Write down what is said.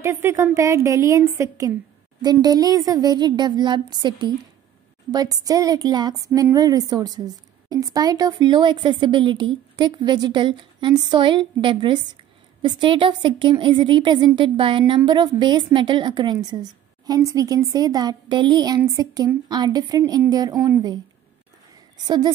If we compare Delhi and Sikkim, then Delhi is a very developed city, but still it lacks mineral resources. In spite of low accessibility, thick vegetal and soil debris, the state of Sikkim is represented by a number of base metal occurrences. Hence, we can say that Delhi and Sikkim are different in their own way. So the